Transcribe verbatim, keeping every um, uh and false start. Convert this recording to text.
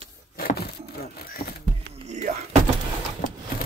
Ja.